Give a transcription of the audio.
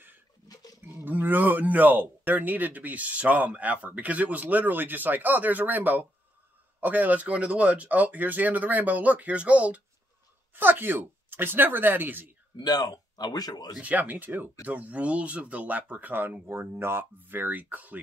No. There needed to be some effort because it was literally just like, oh, there's a rainbow. Okay, let's go into the woods. Oh, here's the end of the rainbow. Look, here's gold. Fuck you. It's never that easy. No, I wish it was. Yeah, me too. The rules of the leprechaun were not very clear.